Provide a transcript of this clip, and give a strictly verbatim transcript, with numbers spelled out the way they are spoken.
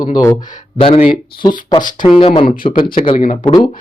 ఉందో దానిని సుస్పష్టంగా మనం చూపించగలిగినప్పుడు.